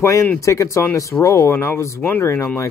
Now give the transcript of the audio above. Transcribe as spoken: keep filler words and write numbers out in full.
Playing the tickets on this roll, and I was wondering, I'm like,